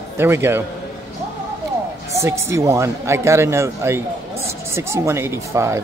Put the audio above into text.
There we go. 61. I got a note. 61.85.